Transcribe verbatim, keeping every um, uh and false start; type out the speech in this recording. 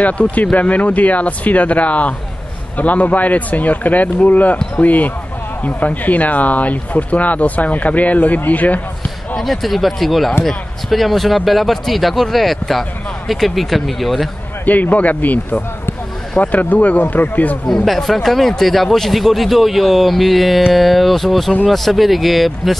A tutti, benvenuti alla sfida tra Orlando Pirates e New York Red Bull. Qui in panchina il fortunato Simon Capriello, che dice? E niente di particolare, speriamo sia una bella partita, corretta e che vinca il migliore. Ieri il Boca ha vinto quattro a due contro il P S V. Beh, francamente da voci di corridoio mi, eh, sono, sono venuto a sapere che nel